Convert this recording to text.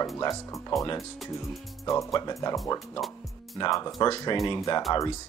Less components to the equipment that I'm working on. Now, the first training that I received